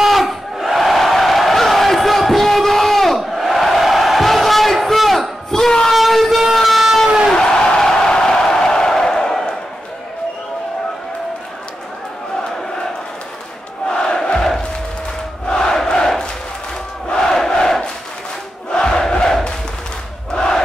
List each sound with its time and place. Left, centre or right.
0.0 s crowd: centre
5.5 s a sound: centre
5.9 s train: centre
6.4 s vehicle: centre
7.3 s a sound: centre
8.5 s crowd: centre
13.8 s crowd: centre
17.3 s crowd: centre